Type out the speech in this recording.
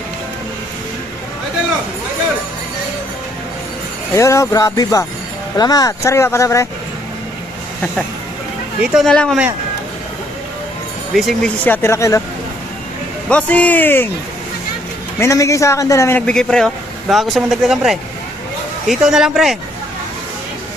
Idol, oh, idol. Ayun oh, grabe ba. Salamat. Sariwa pa to, pre. Dito na lang mamaya. Busy busy si Ate Raquel oh. Bossing! May namigay sa akin doon, may nagbigay, pre oh. Baka gusto mong dagdagan, pre. Dito na lang, pre.